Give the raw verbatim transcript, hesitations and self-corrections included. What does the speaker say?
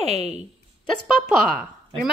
Hey, that's Papa.